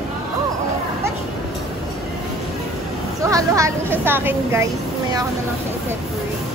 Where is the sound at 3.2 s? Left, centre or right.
Centre.